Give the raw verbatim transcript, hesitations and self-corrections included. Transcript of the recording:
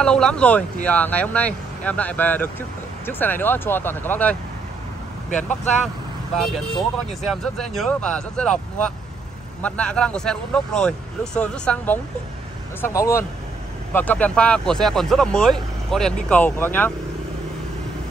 Lâu lắm rồi thì à, ngày hôm nay em lại về được chiếc, chiếc xe này nữa cho toàn thể các bác đây. Biển Bắc Giang và biển số các bác nhìn xem rất dễ nhớ và rất dễ đọc đúng không ạ? Mặt nạ các lăng của xe cũng đốc rồi, nước sơn rất sáng bóng, rất sáng bóng luôn. Và cặp đèn pha của xe còn rất là mới, có đèn bi cầu các bác nhá.